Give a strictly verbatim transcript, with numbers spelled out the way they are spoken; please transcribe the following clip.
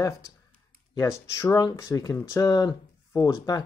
Left. He has trunk, so he can turn forwards, back.